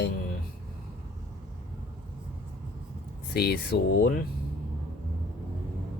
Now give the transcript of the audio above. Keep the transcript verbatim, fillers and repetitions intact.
หนึ่ง สี่ศูนย์